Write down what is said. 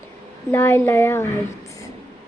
Layla'ya ait.